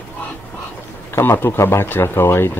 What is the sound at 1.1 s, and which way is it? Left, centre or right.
Speech, left.